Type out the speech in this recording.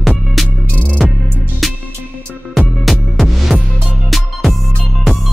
(no speech)